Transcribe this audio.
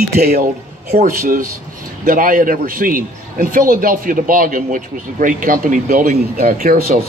Detailed horses that I had ever seen. And Philadelphia Toboggan, which was the great company building carousels.